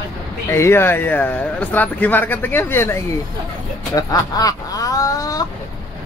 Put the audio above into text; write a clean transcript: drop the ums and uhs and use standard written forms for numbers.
Iya. Strategi marketingnya piye nek iki?